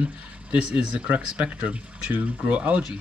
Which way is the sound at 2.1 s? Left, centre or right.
Right.